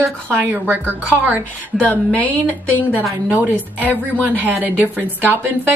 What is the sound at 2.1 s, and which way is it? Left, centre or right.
Speech, left.